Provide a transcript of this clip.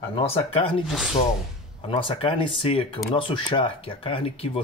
A nossa carne de sol, a nossa carne seca, o nosso charque, a carne que